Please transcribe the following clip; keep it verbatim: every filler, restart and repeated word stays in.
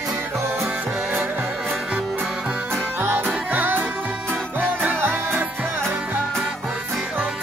(no speech)